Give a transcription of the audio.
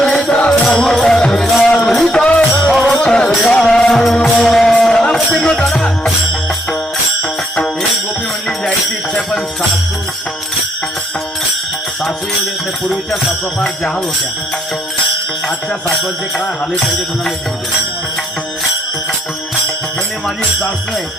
चला गोपींनो, चला. एक गोपी म्हणली, जायची इच्छा आहे, पण सासू सासू येऊ देत नाही. पूर्वीच्या सासू फार जहाल होत्या, आजच्या सासवांचे काय हाल आहे त्यांचे त्यांना माहिती. म्हणजे माझी सासू आहे.